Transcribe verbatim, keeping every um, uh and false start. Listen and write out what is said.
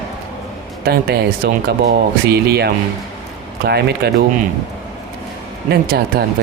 ตั้งแต่ทรงกระบอกสี่เหลี่ยม คล้ายเม็ดกระดุม เนื่องจากถ่านไฟ